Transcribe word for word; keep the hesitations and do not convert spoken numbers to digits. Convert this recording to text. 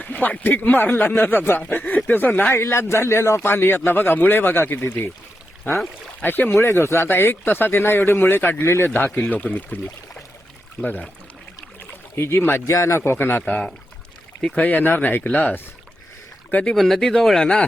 पाठीक मारला ना त्याचा, त्याचं ना इलाज झालेलं पाणी येत ना. बघा मुळे, बघा किती ते. हा, असे मुळे घेतो. आता एक तासात ना एवढे मुळे काढलेले दहा किलो कमीत कमी. बघा, ही जी मज्जा आहे ना कोकणात हा, ती खंय येणार नाही. ऐकलास? कधी पण नदी जवळ आहे ना.